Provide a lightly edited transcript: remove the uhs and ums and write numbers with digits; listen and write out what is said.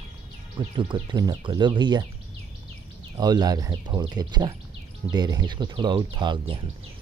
कुत्तू कुत्तू न करो भैया, और ला रहे फोड़ के, अच्छा दे रहे इसको थोड़ा और फाड़ दे हम।